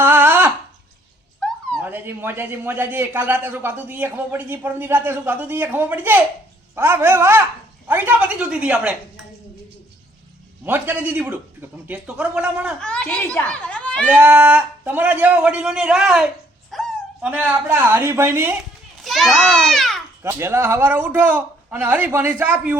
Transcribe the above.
મોજાજી મોજાજી મોજાજી. કાલ રાતે શું ખાધું તું એ ખબર પડી ગઈ, પરમદી રાતે શું ખાધું તું એ ખબર પડી ગઈ. વાહ ભાઈ વાહ, આવી ચા બધી જોતી હતી આપણે. મોજ કરી દીધી બુડું. તમે ટેસ્ટ તો કરો બોલા માણા. કેવી ચા? અલ્યા, તમારા જેવા વડીલોની રાય અને આપણા હરીભાઈની ચા. વહેલા હવારે ઉઠો અને હરીભાઈની ચા પીવો.